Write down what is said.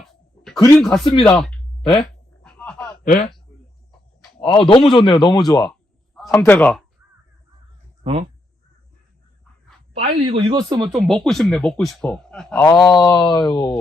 그림 같습니다. 예? 예? 아, 너무 좋네요. 너무 좋아. 상태가. 어? 빨리 이거 익었으면 좀 먹고 싶네. 먹고 싶어. 아이고.